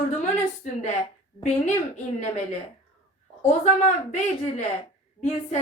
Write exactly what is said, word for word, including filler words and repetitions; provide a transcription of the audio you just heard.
Yurdumun üstünde benim inlemeli. O zaman vecd ile bin.